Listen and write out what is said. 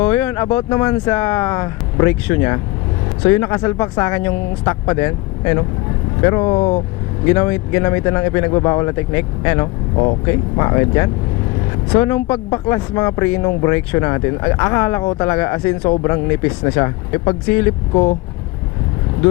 So yun, about naman sa brake shoe niya. So yun, nakasalpak sa akin yung stock pa din. Ayun, oh. Pero ginamitan ng ipinagbabawal na technique. Ayun, oh. Okay, makit yan. So nung pagbaklas mga pre nung brake shoe natin, akala ko talaga as in sobrang nipis na siya. Eh pagsilip ko